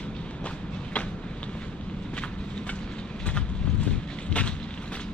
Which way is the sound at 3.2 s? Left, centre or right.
Left.